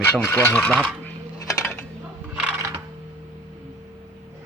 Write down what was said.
ไม่ต้องกลัวหกนะครับ